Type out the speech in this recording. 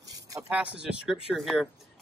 A passage of scripture here.